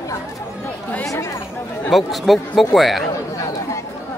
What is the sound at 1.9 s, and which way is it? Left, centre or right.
Speech, centre.